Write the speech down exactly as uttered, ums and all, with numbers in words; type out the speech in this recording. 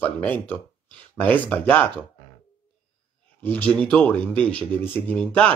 fallimento. Ma è sbagliato. Il genitore invece deve sedimentare.